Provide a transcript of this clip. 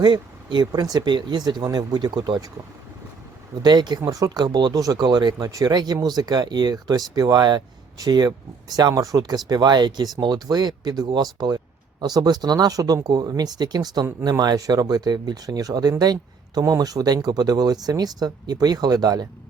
І, в принципі, їздять вони в будь-яку точку. В деяких маршрутках було дуже колоритно, чи регі-музика і хтось співає, чи вся маршрутка співає якісь молитви під госпели. Особисто, на нашу думку, в місті Кінгстон немає що робити більше ніж один день, тому ми швиденько подивились це місто і поїхали далі.